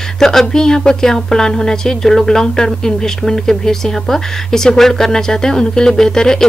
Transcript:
तो अभी यहाँ पर क्या प्लान होना चाहिए, जो लोग long term investment के व्यू से यहाँ पर इसे होल्ड करना चाहते हैं उनके लिए बेहतर है।